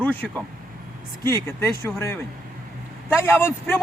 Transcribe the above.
Грузчиком? Скільки? 1000 гривень. Та я вон з прямого.